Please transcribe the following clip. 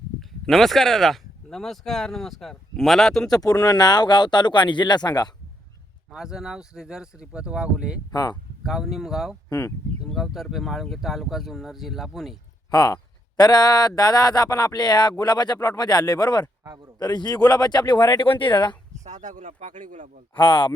नमस्कार दादा. नमस्कार नमस्कार. मला तुमचं पूर्ण नाव, गाव, तालुका आणि जिल्हा सांगा. माझं नाव श्रीधर श्रीपत वाघुले. गाव निमगाव, निमगाव तर्फे माळुंगे, तालुका जुन्नर, जिल्हा पुणे. हां, तर दादा, आज आपण आपल्या ह्या गुलाबाच्या प्लॉटमध्ये आलोय, बरोबर? हा, बरोबर. तर ही गुलाबाची आपली व्हरायटी कोणती आहे दादा? साधा गुलाब, पाकळी गुलाब बोलतो. हा.